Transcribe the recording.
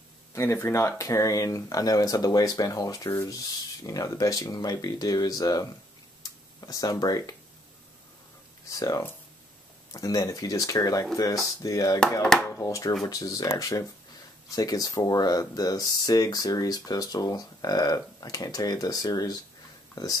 And if you're not carrying, I know inside the waistband holsters, you know, the best you can maybe do is a thumb break. So, and then if you just carry like this, the Galco holster, which is actually, I think it's for the SIG series pistol. I can't tell you the series of the